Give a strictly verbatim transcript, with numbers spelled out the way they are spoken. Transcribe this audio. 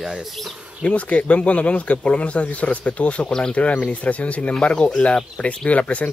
Ya es. Vimos que, bueno, vemos que por lo menos has visto respetuoso con la anterior administración, sin embargo, la, pres, la presente.